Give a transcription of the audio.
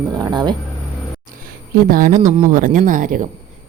കാണാവേ. ഇതാണ് നമ്മ പറഞ്ഞ നാരകം.